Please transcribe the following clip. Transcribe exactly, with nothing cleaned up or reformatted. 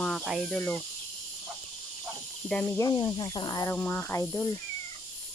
Mga ka-idol, oh. Dami dyan yung isang araw, mga ka-idol.